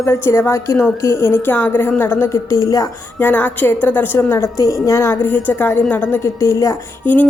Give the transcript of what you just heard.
ചിലവാക്കി നോക്കി, എനിക്ക് ആഗ്രഹം നടന്നു കിട്ടിയില്ല. ഞാൻ ആ ക്ഷേത്ര ദർശനം നടത്തി, ഞാൻ ആഗ്രഹിച്ച കാര്യം നടന്നു കിട്ടിയില്ല. ഇനി.